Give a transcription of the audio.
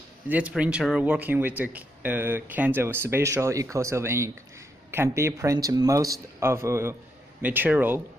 This printer working with the cans of special ecosolvent ink can be print most of material.